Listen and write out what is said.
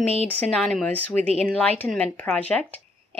Made synonymous with the Enlightenment project.